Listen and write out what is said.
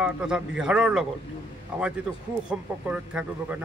তথা বিহাৰৰ লগত আমাৰ যিটো সু-সম্পৰ্ক ৰক্ষা কৰিবৰ কাৰণে।